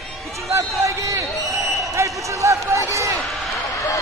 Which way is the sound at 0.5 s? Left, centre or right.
Right.